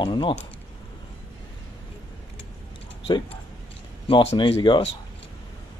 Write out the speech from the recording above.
On and off. See? Nice and easy, guys.